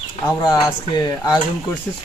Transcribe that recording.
আমরা আজকে আয়োজন করছি।